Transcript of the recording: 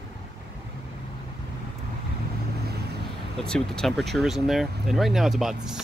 Let's see what the temperature is in there. And right now it's about